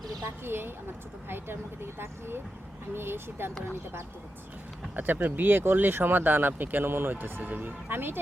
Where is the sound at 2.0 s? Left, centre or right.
Right.